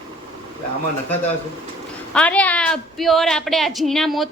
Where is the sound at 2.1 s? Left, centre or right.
Centre.